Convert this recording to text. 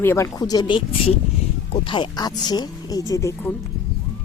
আমি আবার খুঁজে দেখছি কোথায় আছে। এই যে দেখুন।